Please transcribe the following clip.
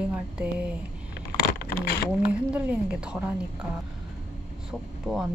할 때 이 몸이 흔들리는 게 덜하니까 속도 안.